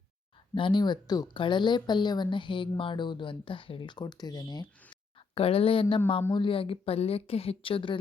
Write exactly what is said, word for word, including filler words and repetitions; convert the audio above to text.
ನಾನಿವತ್ತು ಕಳಲೆ ಪಲ್ಯವನ್ನು ಹೇಗೆ ಮಾಡುವುದು ಅಂತ ಹೇಳ್ಕೊಡ್ತಿದ್ದೇನೆ. ಕಳಲೆಯನ್ನು ಮಾಮೂಲಿಯಾಗಿ ಪಲ್ಯಕ್ಕೆ ಹೆಚ್ಚೋದ್ರಲ್ಲಿ.